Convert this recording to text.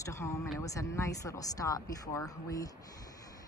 To home, and it was a nice little stop before we